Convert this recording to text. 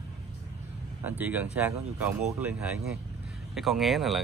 Anh chị gần xa có nhu cầu mua cứ liên hệ nha. Cái con nghé này là.